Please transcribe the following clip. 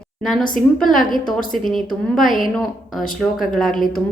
ನಾನು ಸಿಂಪಲ್ಲಾಗಿ ತೋರಿಸಿದ್ದೀನಿ. ತುಂಬ ಏನು ಶ್ಲೋಕಗಳಾಗಲಿ ತುಂಬ.